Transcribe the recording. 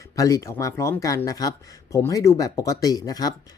ผลิตออกมาพร้อมกันนะครับ ผมให้ดูแบบปกตินะครับ